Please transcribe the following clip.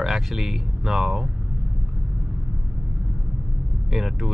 Actually now in a two